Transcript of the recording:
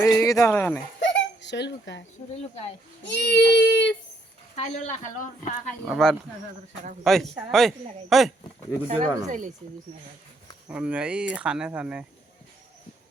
এই কিতা করে এখানে? শরীর শুকায়। শরীর শুকায়। খাইলো খালো। আবার ওই ওই ওই। এই খানে খানে।